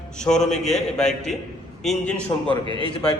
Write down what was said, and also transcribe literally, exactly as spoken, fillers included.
শোরুমে গিয়ে এই বাইকটি ইঞ্জিন সম্পর্কে, এই যে বাইক।